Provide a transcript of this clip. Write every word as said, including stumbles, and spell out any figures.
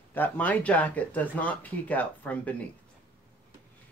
that my jacket does not peek out from beneath.